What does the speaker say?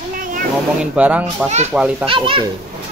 Ngomongin barang pasti kualitas oke.